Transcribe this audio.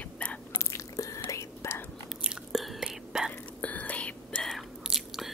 Liebe, Liebe, Liebe.